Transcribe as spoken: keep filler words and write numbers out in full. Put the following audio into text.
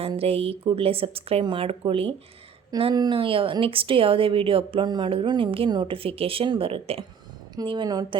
ಅಂದರೆ ಈ ಕೂಡಲೇ ಸಬ್ಸ್ಕ್ರೈಬ್ ಮಾಡ್ಕೊಳ್ಳಿ. ನಾನು ಯಾವ ನೆಕ್ಸ್ಟ್ ಯಾವುದೇ ವೀಡಿಯೋ ಅಪ್ಲೋಡ್ ಮಾಡಿದ್ರು ನಿಮಗೆ ನೋಟಿಫಿಕೇಷನ್ ಬರುತ್ತೆ. ನೀವೇ ನೋಡ್ತಾ.